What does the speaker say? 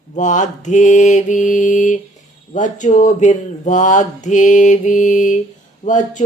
Vagdevi వచోభిర్వాగ్దేవి.